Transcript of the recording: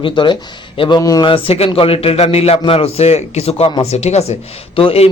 ভিতরে, এবং সেকেন্ড কোয়ালিটিটা নিলে আপনার হচ্ছে কিছু কম আছে, ঠিক আছে। তো এই।